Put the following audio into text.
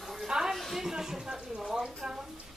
I haven't been mushroom hunting in a long time.